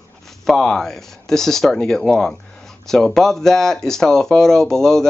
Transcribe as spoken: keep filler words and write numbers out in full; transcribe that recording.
Five. This is starting to get long. So above that is telephoto, below that.